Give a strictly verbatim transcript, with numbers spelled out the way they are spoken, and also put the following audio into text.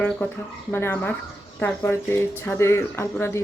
কথা, মানে আমার। তারপরেতে ছাদে আলপনা দিয়ে।